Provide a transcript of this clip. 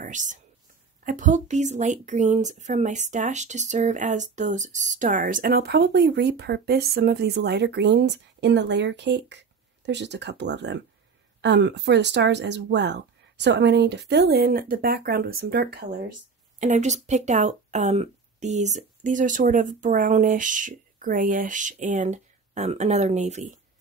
I pulled these light greens from my stash to serve as those stars, and I'll probably repurpose some of these lighter greens in the layer cake. There's just a couple of them for the stars as well. So I'm going to need to fill in the background with some dark colors, and I've just picked out these. These are sort of brownish, grayish, and another navy.